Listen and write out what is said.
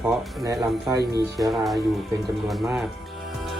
เพาะและลำไส้มีเชื้อราอยู่เป็นจำนวนมาก